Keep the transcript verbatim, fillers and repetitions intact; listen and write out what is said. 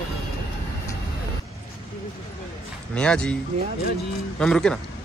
Neha ji, Neha ji ma'am रुके ना।